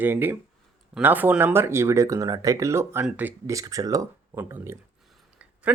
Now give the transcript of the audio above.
చేయండి. నా phone number ఈ వీడియో కింద ఉన్న టైటిల్లో అండ్ డిస్క్రిప్షన్లో ఉంటుంది. ఫ్రెండ్స్.